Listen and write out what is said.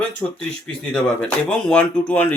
36 piece নিতে পারবেন এবং 1 2 2 1।